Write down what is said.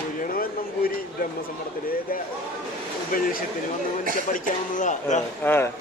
നമ്പൂരി ബ്രഹ്മസമ്മതത്തില് ഉപദേശത്തിന് വന്ന് മനുഷ്യ പഠിക്കാൻ വന്നതാ.